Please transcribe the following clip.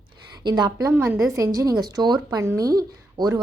இந்த அப்பளம் வந்து செஞ்சு நீங்கள் ஸ்டோர் பண்ணி ஒரு